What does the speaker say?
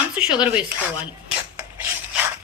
Sugar వేసుకోవాలి.